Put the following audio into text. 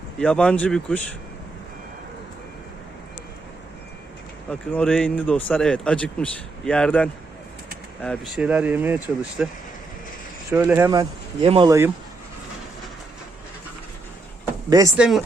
Yabancı bir kuş. Bakın oraya indi dostlar. Evet, acıkmış. Yerden bir şeyler yemeye çalıştı. Şöyle hemen yem alayım.